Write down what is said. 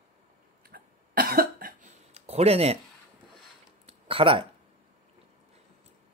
これね、辛い。